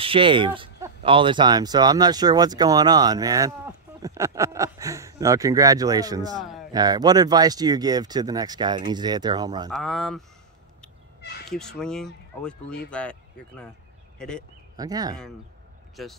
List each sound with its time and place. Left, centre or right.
0.0 s speech: centre
9.7 s speech: centre
11.2 s crow: left
11.5 s speech: centre
14.8 s speech: centre
16.0 s speech: centre